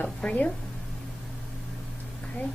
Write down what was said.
Out for you. Okay.